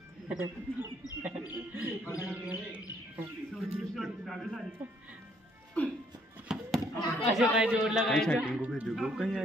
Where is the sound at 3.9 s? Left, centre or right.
Centre.